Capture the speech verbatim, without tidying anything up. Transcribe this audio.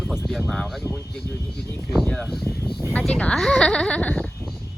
ขนเสบียงมาก็อยู่อยู่อยู่อยู่นี่คืนนี้เหรอ อ่ะจริงเหรอ?